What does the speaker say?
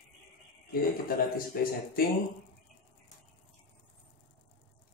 Oke, kita lihat display setting.